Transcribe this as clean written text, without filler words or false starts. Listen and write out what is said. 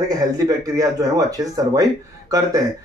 के healthy bacteria जो है वो अच्छे से सर्वाइव करते हैं।